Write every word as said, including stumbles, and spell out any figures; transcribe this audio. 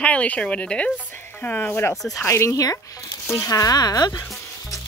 Entirely sure what it is. Uh, what else is hiding here? We have